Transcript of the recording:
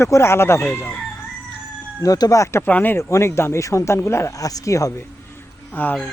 করে আলাদা হয়ে যাও, নতুবা একটা প্রাণের অনেক দাম, এই সন্তানগুলার আজকেই হবে। আর।